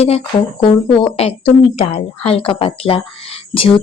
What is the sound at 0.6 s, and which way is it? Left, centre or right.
Speech, left.